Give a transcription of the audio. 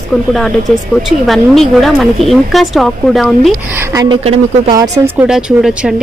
కూడా ఆర్డర్ చేసుకోవచ్చు. ఇవన్నీ కూడా మనకి ఇంకా స్టాక్ కూడా ఉంది. అండ్ ఇక్కడ మీకు పార్సల్స్ కూడా చూడొచ్చండి.